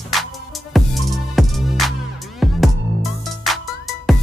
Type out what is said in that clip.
(no speech)